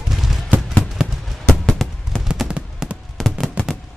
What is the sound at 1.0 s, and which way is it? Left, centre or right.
Fireworks, centre.